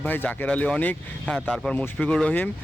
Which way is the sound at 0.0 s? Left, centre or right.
Left.